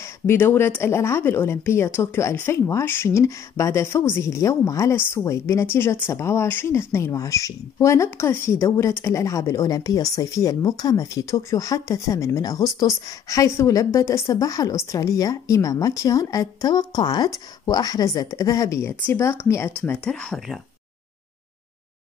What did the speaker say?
بدورة الألعاب الأولمبية طوكيو 2020 بعد فوزه اليوم على السويد بنتيجة 27-22. ونبقى في دورة الألعاب الأولمبية الصيفية المقامة في طوكيو حتى 8 من أغسطس، حيث لبت السباحة الأسترالية إيما ماكيون التوقعات وأحرزت ذهبية سباق 100 متر حرة.